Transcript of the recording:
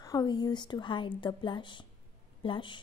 How we used to hide the blush, blush.